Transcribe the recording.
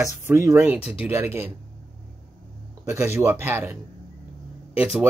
Has free reign to do that again. Because you are a pattern. It's what